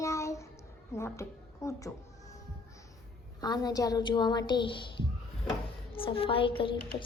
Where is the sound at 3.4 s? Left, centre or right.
Centre.